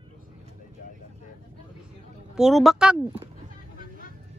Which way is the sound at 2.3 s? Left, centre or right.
Centre.